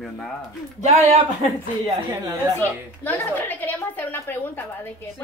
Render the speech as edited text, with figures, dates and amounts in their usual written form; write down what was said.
Nada. Ya, sí, ya. Sí, no, nosotros le queríamos hacer una pregunta, va, de que.